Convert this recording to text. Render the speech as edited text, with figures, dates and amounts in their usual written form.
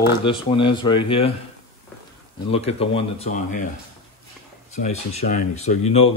Old this one is right here, and look at the one that's on here. It's nice and shiny. So you know